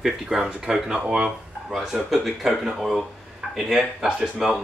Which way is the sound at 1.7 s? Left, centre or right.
Centre.